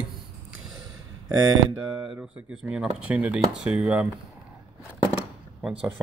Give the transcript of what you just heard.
And it also gives me an opportunity to, once I